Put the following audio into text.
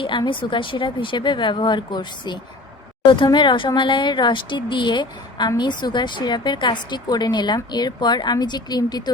আমি sugar syrup হিসেবে ব্যবহার করছি। প্রথমে রসমালাইয়ের রসটি দিয়ে আমি সুগার সিরাপের কাজটি করে নিলাম। এরপর আমি যে ক্রিমটি